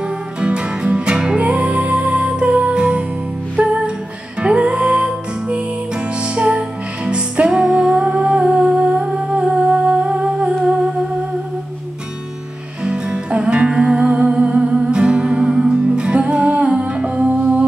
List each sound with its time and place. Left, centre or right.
0.0 s music: right
9.0 s humming: right
12.8 s music: right